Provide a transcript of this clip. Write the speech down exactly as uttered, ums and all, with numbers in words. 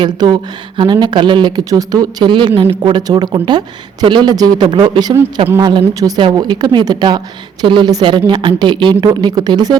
వెళ్తూ అనన్య కళ్ళల్లోకి చూస్తూ, చెల్లెల్ని కూడా చూడకుండా చెల్లెళ్ళ జీవితంలో విషం చమ్మాలని చూశావు. ఇక మీదట చెల్లెలు శరణ్య అంటే ఏంటో నీకు తెలిసే.